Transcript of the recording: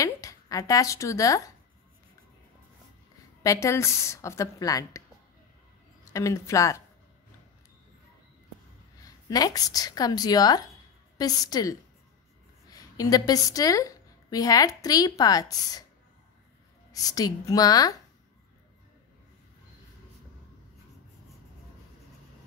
Attached to the petals of the plant, I mean the flower. Next comes your pistil. In the pistil, we had three parts: stigma,